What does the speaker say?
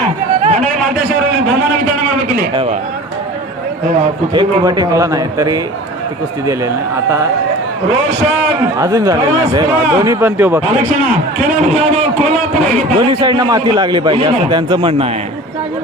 ಭಂಡಾರಿ ಮಾಲ್ತೇಶ್ ಅವರು ಬಹುಮಾನ ವಿತರಣೆ ಮಾಡ್ಬೇಕಿಲ್ಲಿ. हे बघा. एक उभा टेकला नाही तरी ती कुस्ती दिलेली नाही. आता रोशन अजून झालेलं नाही. हे बघा, दोन्ही पण तो बघतोय. बालक्षಣ. ಕಿರಣ್ ಜಾಧವ್ ಕೊಲ್ಲಾಪುರ. दोन्ही साईडनं माती लागली पाहिजे असं त्यांचं म्हणणं आहे.